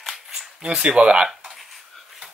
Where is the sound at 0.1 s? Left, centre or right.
Centre.